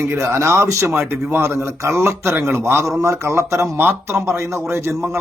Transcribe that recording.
അനാവശ്യമായിട്ട് വിവാദങ്ങളും കള്ളത്തരങ്ങളും, വാ തുറന്നാൽ കള്ളത്തരം മാത്രം പറയുന്ന കുറെ ജന്മങ്ങൾ.